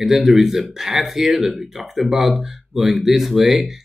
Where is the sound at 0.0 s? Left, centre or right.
Centre.